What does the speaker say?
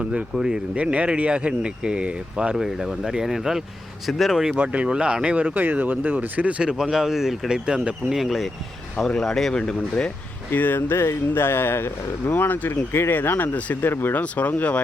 வந்து கூறியிருந்தேன். நேரடியாக இன்றைக்கு பார்வையிட வந்தார். ஏனென்றால் சித்தர் வழிபாட்டில் உள்ள அனைவருக்கும் இது வந்து ஒரு சிறு சிறு பங்காவது இதில் கிடைத்து அந்த புண்ணியங்களை அவர்கள் அடைய வேண்டும் என்று. இது வந்து இந்த விமானத்திற்கு கீழே தான் அந்த சித்தர் பீடம் சுரங்க.